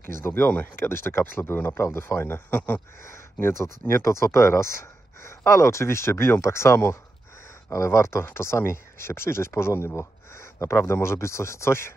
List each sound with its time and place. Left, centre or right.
0.0 s speech: left
0.5 s speech: left
0.8 s speech: left
3.5 s speech: left
9.9 s a sound: left
10.6 s speech: left